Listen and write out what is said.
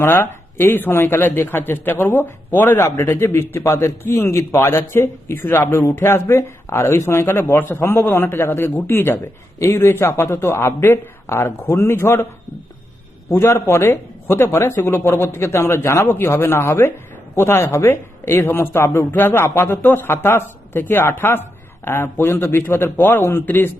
আমরা এই সময়কালে দেখার চেষ্টা করব পরের আপডেটে যে বৃষ্টিপাতের কি ইঙ্গিত পাওয়া যাচ্ছে, কিছুটা আপডেট উঠে আসবে। আর ওই সময়কালে বর্ষা সম্ভবত অনেকটা জায়গা থেকে গুটিয়ে যাবে। এই রয়েছে আপাতত আপডেট। আর ঘূর্ণিঝড় পূজার পরে হতে পারে, সেগুলো পরবর্তী ক্ষেত্রে আমরা জানাবো কি হবে না হবে, কোথায় হবে, এই সমস্ত আপডেট উঠে আসবে। আপাতত 27 থেকে 28 পর্যন্ত বৃষ্টিপাতের পর 29।